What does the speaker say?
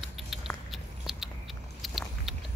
(no speech)